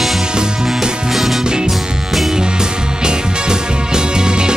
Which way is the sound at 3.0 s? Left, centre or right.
Right.